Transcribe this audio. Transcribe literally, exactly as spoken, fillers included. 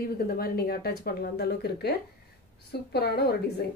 ஸ்லீவுக்கு இந்த மாதிரி நீங்கள் அட்டாச் பண்ணலாம், அந்த அளவுக்கு இருக்குது. சூப்பரான ஒரு டிசைன்.